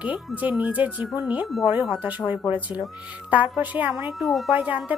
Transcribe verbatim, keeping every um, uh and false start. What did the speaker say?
যে নিজের জীবন নিয়ে বড়ই হতাশ হয়ে পড়েছিল। তারপর সে এমন একটি উপায় জানতে।